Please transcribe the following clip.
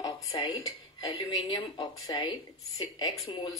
Oxide, aluminium oxide, X moles.